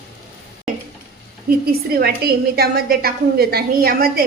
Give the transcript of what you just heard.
ही तिसरी वाटी मी त्यामध्ये टाकून घेत आहे. यामध्ये.